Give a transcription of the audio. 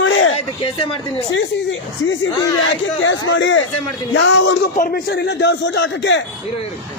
ಮಾಡಿ. ಆಯ್ತು, ಕೇಸೇ ಮಾಡ್ತೀನಿ. CCTV ಹಾಕಿ ಕೇಸ್ ಮಾಡಿ. ಕೇಸೇ ಮಾಡ್ತೀನಿ. ಯಾವನಿಗೂ ಪರ್ಮಿಷನ್ ಇಲ್ಲ ದೇವ್ರ ಫೋಟೋ ಹಾಕಕ್ಕೆ. ಇರು ಇರು.